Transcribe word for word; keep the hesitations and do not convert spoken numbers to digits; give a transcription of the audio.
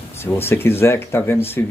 Se você quiser que está vendo esse